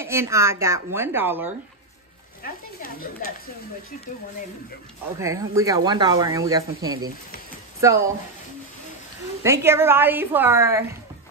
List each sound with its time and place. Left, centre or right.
0.0 s speech: centre
2.4 s speech: left
5.2 s speech: centre
9.4 s speech: centre